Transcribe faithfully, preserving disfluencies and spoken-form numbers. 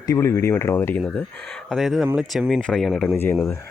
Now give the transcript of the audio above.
അടിപൊളി വീഡിയോ ആയിട്ടാണ് വന്നിരിക്കുന്നത്. അതായത് നമ്മൾ ചെമ്മീൻ ഫ്രൈ ആണ് കേട്ടോ ഇന്ന് ചെയ്യുന്നത്.